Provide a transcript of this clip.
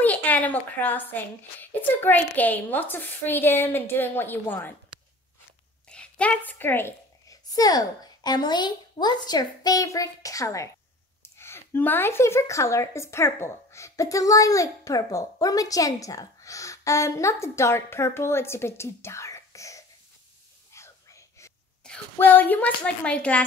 Animal Crossing. It's a great game, lots of freedom and doing what you want. That's great. So, Emily, what's your favorite color? My favorite color is purple, but the lilac purple or magenta. Not the dark purple, it's a bit too dark. Well, you must like my glass.